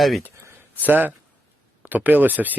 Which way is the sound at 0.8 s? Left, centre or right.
Right.